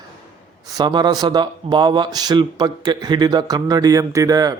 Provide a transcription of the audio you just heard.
ಸಮರಸದ ಭಾವ ಶಿಲ್ಪಕ್ಕೆ ಹಿಡಿದ ಕನ್ನಡಿಯಂತಿದೆ.